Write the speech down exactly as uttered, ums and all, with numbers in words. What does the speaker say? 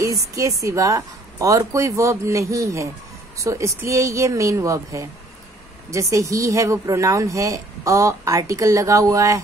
इसके सिवा और कोई वर्ब नहीं है, सो इसलिए ये मेन वर्ब है। जैसे ही है वो प्रोनाउन है, अ आर्टिकल लगा हुआ है।